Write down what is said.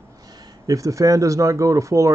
If the fan does not go to full